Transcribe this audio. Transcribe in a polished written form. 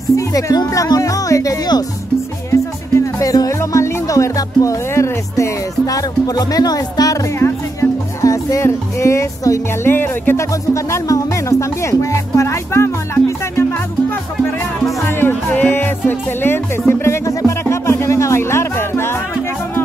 Sí, se cumplan o no, es de Dios. Sí, eso sí tiene razón. Pero es lo más lindo, ¿verdad? Poder estar, por lo menos estar, hacer eso, y me alegro. ¿Y qué tal con su canal, más o menos, también? Pues por ahí vamos, la pista me ha bajado un poco, pero ya la vamos a levantar. Eso, excelente. Siempre véngase para acá para que venga a bailar, ¿verdad? Vamos, que como